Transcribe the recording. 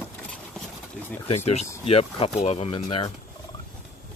Disney I think there's, yep, a couple of them in there.